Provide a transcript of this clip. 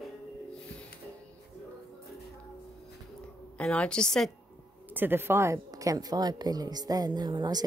And I just said to the Kent Fire Police there now, and I said,